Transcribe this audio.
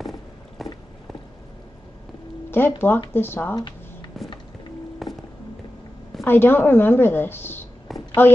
Did I block this off? I don't remember this. Oh